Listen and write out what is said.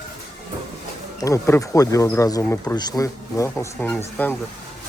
Ну, при вході одразу ми пройшли, да, основні стенди.